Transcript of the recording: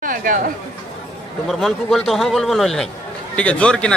ତୁମର ମନକୁ ଗଲେ ତ ହଁ ବୋଲବ, ନହେଲେ ନାଇଁ। ଟିକେ ଜୋର କିନା।